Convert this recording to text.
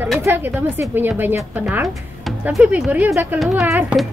Ternyata kita masih punya banyak pedang, tapi figurnya udah keluar.